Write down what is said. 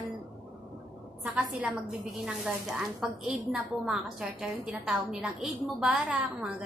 Saka sila magbibigay ng gargaan. Pag Eid na po mga ka-charchar, yung tinatawag nilang Eid Mubarak, mga